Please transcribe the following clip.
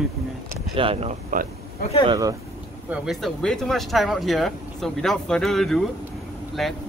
Yeah, I know, but okay. Whatever. We have wasted way too much time out here, so without further ado, let's